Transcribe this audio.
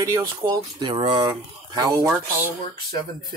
Radios called? They're Powerwerx? Powerwerx 750.